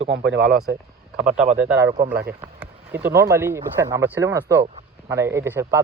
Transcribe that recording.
Company ভালো আছে, খাবার টাবার দেয়, তার আরও কম লাগে। কিন্তু নর্মালি বুঝছেন, আমরা ছেলে মানুষ তো, মানে এই দেশের।